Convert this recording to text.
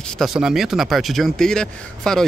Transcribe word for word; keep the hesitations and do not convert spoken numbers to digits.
Estacionamento na parte dianteira, faróis.